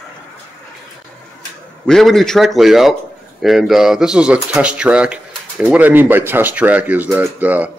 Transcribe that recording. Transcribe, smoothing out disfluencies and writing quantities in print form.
We have a new track layout, and this is a test track. And what I mean by test track is that